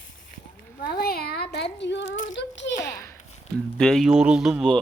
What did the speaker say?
Baba ya, ben yoruldum ki. Ben yoruldum bu.